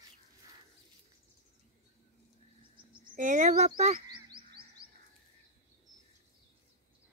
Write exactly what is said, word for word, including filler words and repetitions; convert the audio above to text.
है ना पापा?